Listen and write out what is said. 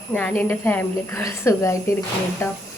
ഞാൻ എന്റെ ഫാമിലിയൊക്കെ സുഖമായിട്ടിരിക്കുന്നു കേട്ടോ.